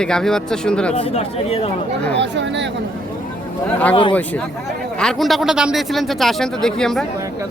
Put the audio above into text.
গাভী বাচ্চা সুন্দর আছে। হ্যাঁ। আগর বয়সে। আর কোনটা কোনটা দাম দিয়েছিলেন চাচা? আসেন তো দেখি আমরা।